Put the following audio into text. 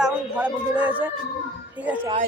এখন ঘরে বসে রয়েছে, ঠিক আছে। আর।